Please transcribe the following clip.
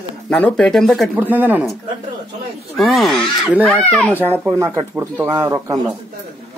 ನಾನು ಪೇಟಿಎಮ್ದಾಗ ಕಟ್ಬಿಡ್ತೀನಂದೆ ನಾನು. ಇಲ್ಲ ಯಾಕೆ ನಾನು ಶರಣಪ್ಪ ನಾ ಕಟ್ಬಿಡ್ತೀನಿ ತಗೋ ರೊಕ್ಕ ಅಂದ.